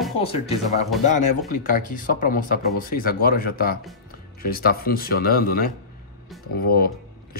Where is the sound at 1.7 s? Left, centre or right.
Left.